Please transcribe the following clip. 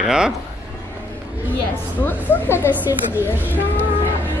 Huh? Yes, let's look at the souvenir shop.